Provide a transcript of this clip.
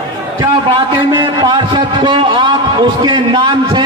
क्या वाकई में पार्षद को आप उसके नाम से?